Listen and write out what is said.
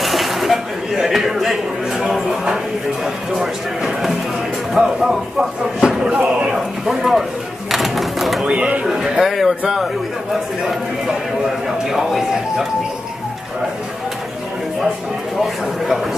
Yeah, here, take it. Oh, fuck. Oh, yeah. Hey, what's up? You always have duct tape.